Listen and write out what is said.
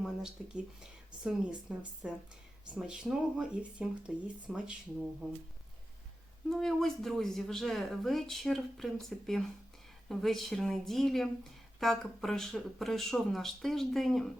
У мене ж таки сумісне все. Смачного і всім, хто їсть, смачного. Ну і ось, друзі, вже вечір, в принципі, вечір неділі. Так пройшов наш тиждень.